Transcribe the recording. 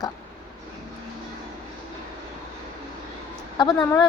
അപ്പോൾ നമ്മൾ